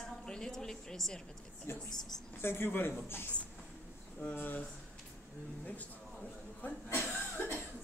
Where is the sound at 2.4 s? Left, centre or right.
Left.